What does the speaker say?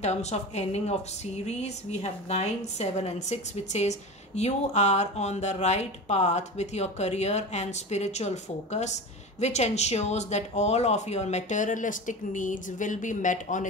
Terms of ending of series, we have 9, 7 and 6, which says you are on the right path with your career and spiritual focus, which ensures that all of your materialistic needs will be met on.